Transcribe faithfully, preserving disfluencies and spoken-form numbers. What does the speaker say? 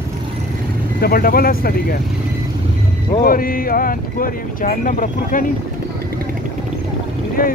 Double double هست دیگه. بری آن بری جهنم را پر کنی. دیگه.